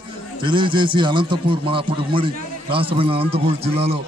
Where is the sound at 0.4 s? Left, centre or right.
Centre.